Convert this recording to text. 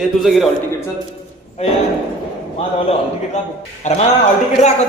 हे तुझं गिर hall ticket, चल. माझं हॉल तिकीट दाखव. अरे मा हॉल तिकीट दाखव.